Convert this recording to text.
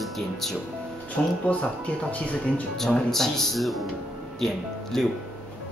点九。从多少跌到70.9？从75.6。